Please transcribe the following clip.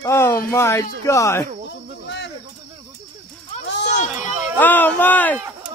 Oh my God. Oh my.